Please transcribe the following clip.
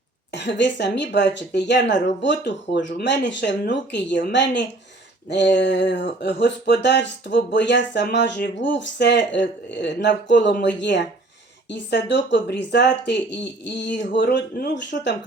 Ви самі бачите, я на роботу ходжу, в мене ще внуки є, в мене господарство, бо я сама живу, все навколо моє. І садок обрізати, і город, ну що там.